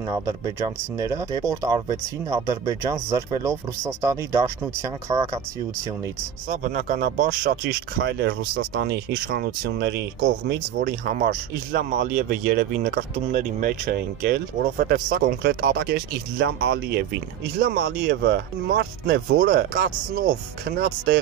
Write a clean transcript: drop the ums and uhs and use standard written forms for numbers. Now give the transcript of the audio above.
Ադրբեջանցիները դեպորտ արվեցին Ադրբեջան, զրկվելով Ռուսաստանի Դաշնության քաղաքացիությունից։ Սա բնականաբար շատ ճիշտ քայլ էր Ռուսաստանի իշխանությունների կողմից, որի համար Իլհամ Ալիևը երևի նկրտումների մեջ է ընկել, որովհետև սա կոնկրետ ապտակ էր Իլհամ Ալիևին։ Իլհամ Ալիևը այն մարդն է, որը կացնով քնած։